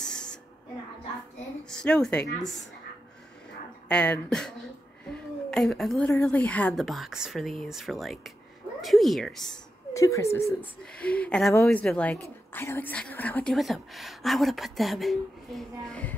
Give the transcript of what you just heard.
Snow things. And I've literally had the box for these for like 2 years, 2 Christmases. And I've always been like, I know exactly what I want to do with them. I want to put them.